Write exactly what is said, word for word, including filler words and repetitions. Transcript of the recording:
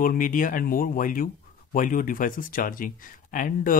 Media and more while you while your device is charging. And uh,